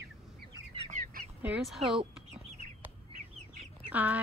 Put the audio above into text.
There's Hope. I